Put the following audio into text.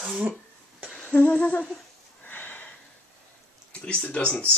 At least it doesn't